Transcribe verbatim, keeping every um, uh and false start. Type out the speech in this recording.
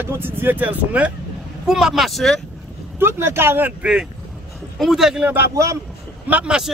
Yon ti direktè sou mwen, pou m ap mache, tout nan karant B, on boutèy ki lan babwa m, m ap mache.